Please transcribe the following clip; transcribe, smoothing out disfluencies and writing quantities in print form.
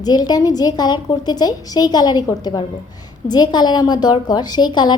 জেলটা আমি যে কালার করতে চাই সেই কালারই করতে পারবো। যে কালার আমার দরকার সেই কালার।